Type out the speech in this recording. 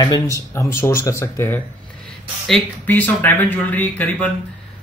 Diamonds हम source कर सकते हैं। एक piece of diamond jewellery करीबन